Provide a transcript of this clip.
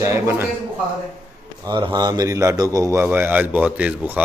चाय बना। बुखार है। और हाँ, मेरी लाडो को हुआ हुआ है आज बहुत तेज़ बुखार।